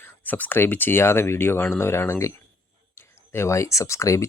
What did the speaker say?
Subscribe ചെയ്യാതെ video കാണുന്നവരാണെങ്കിൽ ദയവായി സബ്സ്ക്രൈബ്.